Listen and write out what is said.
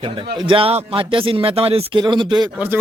ജാ മറ്റേ സിനിമത്തെ മറ്റേ സ്കെയിൽ വന്നിട്ട് കുറച്ച്.